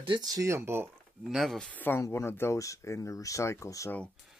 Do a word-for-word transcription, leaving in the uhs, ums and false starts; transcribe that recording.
I did see them, but never found one of those in the recycle, so.